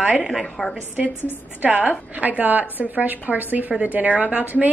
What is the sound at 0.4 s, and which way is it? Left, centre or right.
Speech, centre.